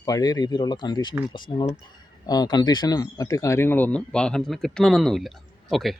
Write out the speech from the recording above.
പഴയ രീതിയിലുള്ള കണ്ടീഷനും പ്രശ്നങ്ങളും കണ്ടീഷനും മറ്റ് കാര്യങ്ങളൊന്നും വാഹനത്തിന് കിട്ടണമെന്നുമില്ല. ഓക്കെ.